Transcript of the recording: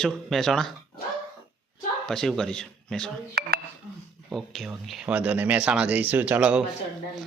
શું મહેસાણા? પછી શું કરીશું મહેસાણા? ઓકે ઓકે, વાંધો નહીં, મહેસાણા જઈશું. ચલો.